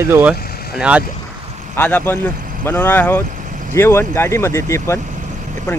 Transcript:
जवळ. आणि आज आपण बनवणार आहोत जेवण गाडीमध्ये, ते पण.